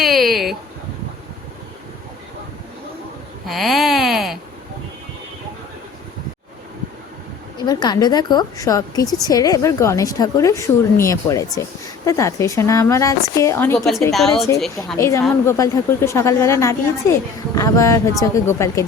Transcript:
হ্যাঁ, এবার কাণ্ড দেখো, সব কিছু ছেড়ে এবার গণেশ ঠাকুরের সুর নিয়ে পড়েছে। তা তাড়াতাড়ি শোনা আমার আজকে অনেক কিছুই করেছে। এই যেমন গোপাল ঠাকুরকে সকালবেলা নামিয়েছে, আবার হচ্ছে ওকে গোপালকে।